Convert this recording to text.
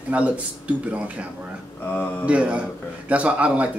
And I looked stupid on camera. Yeah. Okay. That's why I don't like the